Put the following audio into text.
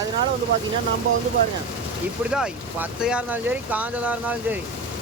அதனால வந்து பார்த்தீங்கன்னா நம்ம வந்து பாருங்க இப்படி தான் பச்சையாக இருந்தாலும் சரி காஞ்சதாக இருந்தாலும் சரி.